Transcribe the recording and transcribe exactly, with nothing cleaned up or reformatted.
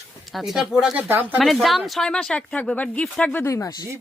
আচ্ছা। এটার প্রোডাক্টের দাম থাকবে ছয় মানে দাম ছয় মাস এক থাকবে, বাট গিফট থাকবে দুই মাস। গিফট।